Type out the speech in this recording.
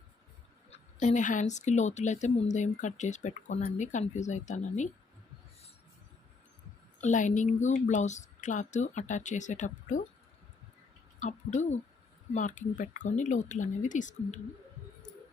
నేను హ్యాండ్స్కి లోతులు అయితే ముందేం కట్ చేసి పెట్టుకోనండి, కన్ఫ్యూజ్ అవుతానని. Lining blouse cloth attach చేసేటప్పుడు అప్పుడు మార్కింగ్ పెట్టుకొని లోతులు అనేవి తీసుకుంటాను.